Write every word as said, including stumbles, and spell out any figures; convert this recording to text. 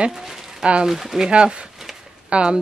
Um, we have um.